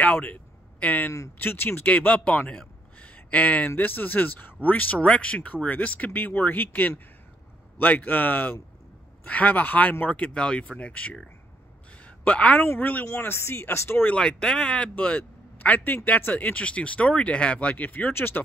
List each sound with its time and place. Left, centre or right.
0.0 s a sound: left
1.4 s speech: left
1.9 s speech: left
12.0 s a sound: left
13.0 s speech: left
14.1 s speech: centre
18.1 s speech: left